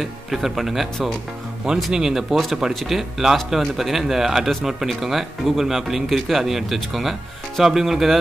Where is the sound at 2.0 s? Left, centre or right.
Centre.